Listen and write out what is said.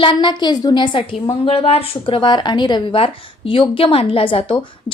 महिलांना केस धुण्यासाठी मंगळवार, शुक्रवार आणि रविवार योग्य मानला जातो.